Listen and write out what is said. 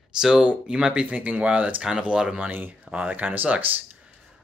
So you might be thinking, wow, that's kind of a lot of money. That kind of sucks.